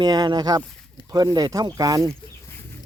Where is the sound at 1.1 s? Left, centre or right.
Right.